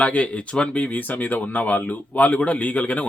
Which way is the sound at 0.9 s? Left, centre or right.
Left.